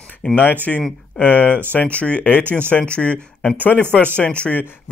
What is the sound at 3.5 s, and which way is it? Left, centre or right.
Speech, left.